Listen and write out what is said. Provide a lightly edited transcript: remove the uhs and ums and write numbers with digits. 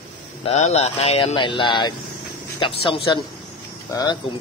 Đó là hai anh này là cặp song sinh. Đó, cùng.